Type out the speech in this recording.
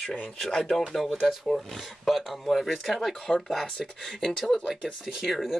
Strange. I don't know what that's for, but whatever. It's kind of like hard plastic until it like gets to here, and then.